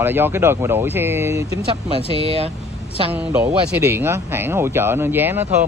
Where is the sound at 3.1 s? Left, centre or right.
Centre.